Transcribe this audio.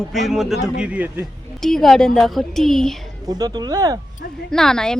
টুপির মধ্যে ঢুকিয়ে দিয়েছে। টি গার্ডেন দেখো, টি। ফটো তুলবে? না না।